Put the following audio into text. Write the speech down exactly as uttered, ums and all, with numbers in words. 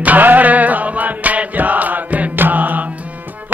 पर पवन जागता।